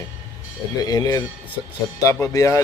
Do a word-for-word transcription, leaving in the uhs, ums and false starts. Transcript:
એટલે એને સત્તા પર બેહાડે.